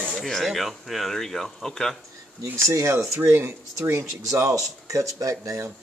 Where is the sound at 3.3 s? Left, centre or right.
Right.